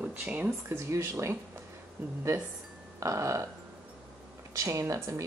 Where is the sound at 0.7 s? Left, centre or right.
Right.